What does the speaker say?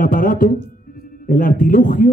Aparato, el artilugio.